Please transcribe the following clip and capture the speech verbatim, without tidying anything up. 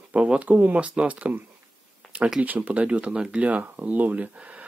Поводковым оснасткам. Отлично подойдет она для ловли.